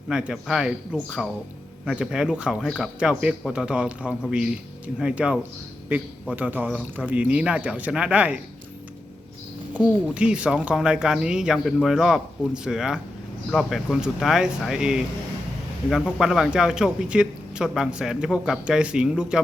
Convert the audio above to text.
น่าจะพ่ายลูกเข่าน่าจะแพ้ลูกเข่าให้กับเจ้าเป๊กปตททองทวี จึงให้เจ้าเป๊กปตททองทวีนี้น่าจะเอาชนะได้ คู่ที่ 2 ของรายการนี้ยังเป็นมวยรอบปูนเสือ รอบ 8 คนสุดท้ายสาย A เป็นการพบกันระหว่างเจ้าโชคพิชิตโชดบางแสนจะพบกับใจสิงห์ลูกเจ้า